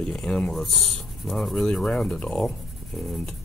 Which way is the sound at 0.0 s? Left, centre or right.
Centre.